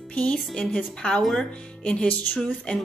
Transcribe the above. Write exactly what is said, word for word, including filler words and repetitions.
Peace in His power, in His truth and